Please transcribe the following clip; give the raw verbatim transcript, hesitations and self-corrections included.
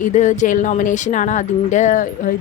ഇത് ജയിൽ നോമിനേഷനാണ്, അതിന്റെ.